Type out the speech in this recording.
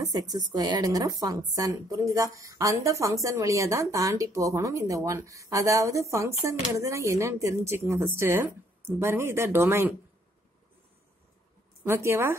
X ஸ்கொயர்டுங்கிற function. புரிஞ்சுதா? அந்த function வழியாக தான் தாண்டி போகணும் இந்த 1. அதாவது ஃபங்க்ஷனுங்கிறது நான் என்னன்னு தெரிஞ்சுக்கோங்க ஃபர்ஸ்ட். பாருங்க, இதை டொமைன். ஓகேவா?